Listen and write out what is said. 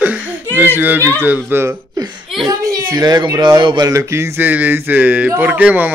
No llegó a escuchar todo. Si le había comprado algo para los 15 y le dice, ¿por qué mamá?